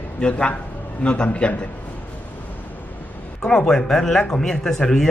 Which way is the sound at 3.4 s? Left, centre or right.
Centre.